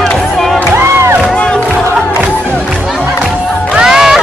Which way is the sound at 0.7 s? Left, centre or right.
Right.